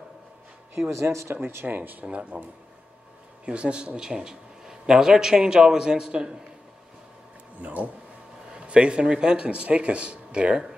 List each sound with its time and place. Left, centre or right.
0.8 s speech: right
1.8 s speech: right
3.4 s a man's voice: right
7.5 s speech: right
8.5 s a man's voice: right
10.5 s speech: centre